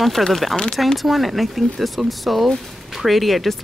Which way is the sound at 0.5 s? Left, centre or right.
Centre.